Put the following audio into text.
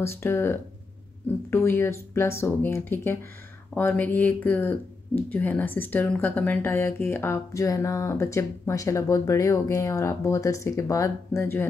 2 years plus हो गए हैं, ठीक है। और मेरी एक जो है ना सिस्टर, उनका कमेंट आया कि आप जो है ना बच्चे माशाल्लाह बहुत बड़े हो गए हैं और आप बहुत अरसे के बाद जो है।